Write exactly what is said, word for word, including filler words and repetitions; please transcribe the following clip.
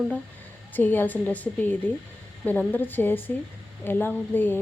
చేయాల్సిన రెసిపీ ఇది. మీరందరూ చేసి ఎలా ఉంది?